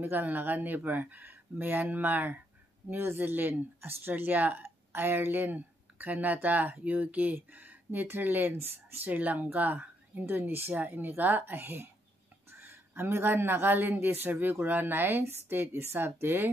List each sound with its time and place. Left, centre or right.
0.0 s speech: right